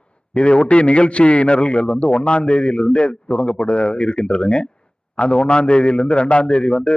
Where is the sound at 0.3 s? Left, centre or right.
Left.